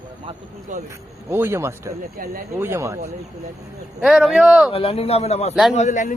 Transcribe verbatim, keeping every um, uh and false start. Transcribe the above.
ওই যে মাছটা, ওই যে মাছ। এ রোমিও। ল্যান্ডিং নামে না মাছ। ল্যান্ডিং।